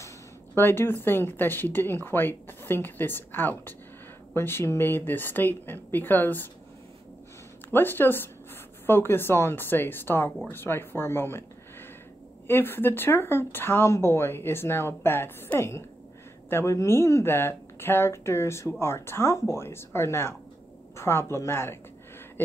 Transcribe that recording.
But I do think that she didn't quite think this out when she made this statement, because let's just focus on, say, Star Wars, right, for a moment. If the term tomboy is now a bad thing, that would mean that characters who are tomboys are now problematic.